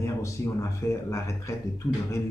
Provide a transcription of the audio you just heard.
Aussi, on a fait la retraite de tous les religieux.